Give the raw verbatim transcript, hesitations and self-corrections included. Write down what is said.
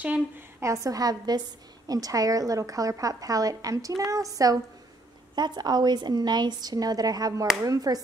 I also have this entire little ColourPop palette empty now, so that's always nice to know that I have more room for